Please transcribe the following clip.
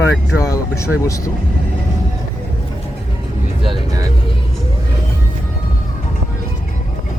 একটা বিষয়বস্তু। গির্জার।